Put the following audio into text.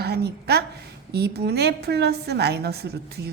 하니까 2분의 플러스 마이너스 루트.